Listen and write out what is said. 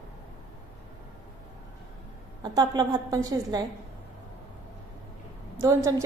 आता आपला भात पण शिजलाय. 2 चमचे.